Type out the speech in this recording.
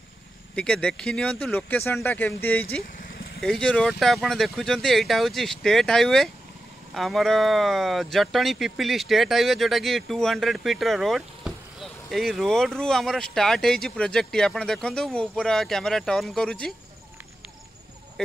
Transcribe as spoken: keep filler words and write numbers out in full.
ଟିକେ ଦେଖି ନିଅନ୍ତୁ ଲୋକେସନଟା କେମିତି ହେଇଛି। ଏଇ ଯେଉଁ ରୋଡ଼ଟା ଆପଣ ଦେଖୁଛନ୍ତି, ଏଇଟା ହେଉଛି ଷ୍ଟେଟ୍ ହାଇୱେ, ଆମର ଜଟଣୀ ପିପିଲି ଷ୍ଟେଟ୍ ହାଇୱେ, ଯେଉଁଟାକି ଟୁ ହଣ୍ଡ୍ରେଡ଼ ଫିଟ୍ର ରୋଡ଼। ଏଇ ରୋଡ଼ରୁ ଆମର ଷ୍ଟାର୍ଟ ହେଇଛି ପ୍ରୋଜେକ୍ଟଟି। ଆପଣ ଦେଖନ୍ତୁ, ମୁଁ ପୁରା କ୍ୟାମେରା ଟର୍ନ କରୁଛି।